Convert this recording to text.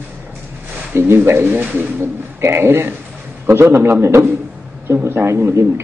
Thì như vậy đó, thì mình kể đó con số 55 này đúng chứ không có sai, nhưng mà khi mình